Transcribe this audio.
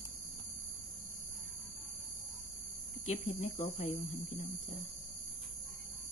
เก็บเห็ดในกอไผ่ว่าหั่นพี่น้องจ้า